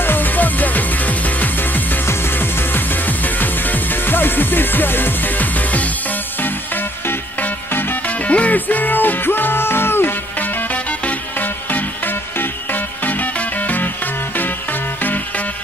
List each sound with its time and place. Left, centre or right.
0.0 s music: left
2.0 s music: left
8.1 s music: left
10.4 s music: left